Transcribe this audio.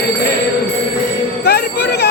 कर्पूर.